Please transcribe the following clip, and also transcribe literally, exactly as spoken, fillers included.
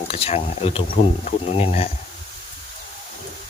กระชังเออตรงทุ่นทุ่นตรงนี้นะฮะ